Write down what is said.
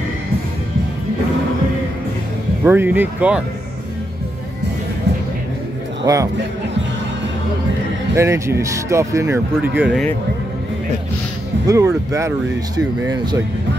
Very unique car. Wow. That engine is stuffed in there pretty good, ain't it? Look at where the battery is too, man. It's like